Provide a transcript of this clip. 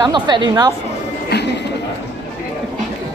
I'm not fat enough.